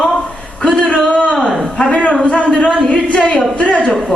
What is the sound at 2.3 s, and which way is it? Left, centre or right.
Speech, left.